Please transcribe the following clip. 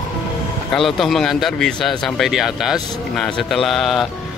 Kalau toh mengantar bisa sampai di atas. Nah, setelah